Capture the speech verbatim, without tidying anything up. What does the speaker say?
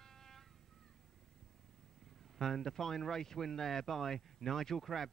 And a fine race win there by Nigel Crabb.